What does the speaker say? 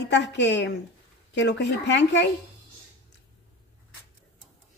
Que lo que es el pancake.